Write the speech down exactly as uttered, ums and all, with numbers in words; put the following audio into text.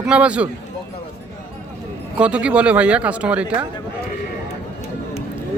না বাছুর কত কি বলে ভাইয়া কাস্টমার এটা?